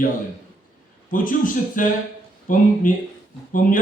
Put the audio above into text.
Почувши це,